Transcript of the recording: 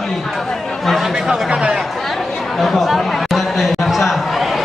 แล้วก็ท่านได้รับทราบ